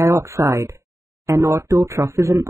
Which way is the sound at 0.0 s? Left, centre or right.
Right.